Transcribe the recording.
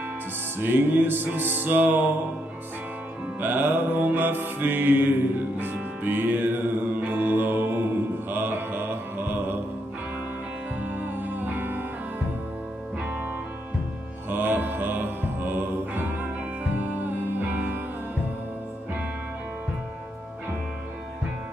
To sing you some songs about all my fears of being alone. Ha ha ha. Ha ha ha.